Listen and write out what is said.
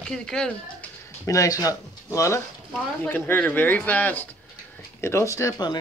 Kitty cat. Be nice, Lana. You can hurt her very fast. Yeah, don't step on her.